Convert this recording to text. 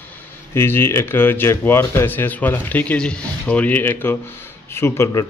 ये जी एक जैगवार का SS वाला, ठीक है जी। और ये एक सुपर।